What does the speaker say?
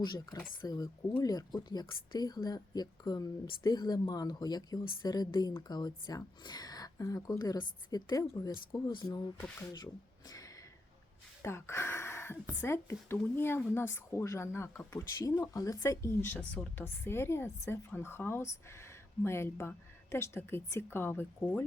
Дуже красивий колір, от як стигле манго, як його серединка оця. Коли розцвіте, обов'язково знову покажу. Так, це петунія, вона схожа на капучино, але це інша сортосерія, це Фанхаус Мельба. Теж такий цікавий колір.